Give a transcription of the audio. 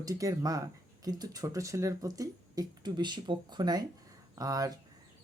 ফটিকের মা কিন্তু ছোট ছেলের প্রতি একটু বেশি পক্ষ নেয় আর।